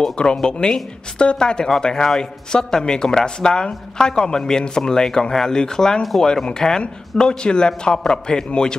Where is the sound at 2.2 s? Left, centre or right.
Left.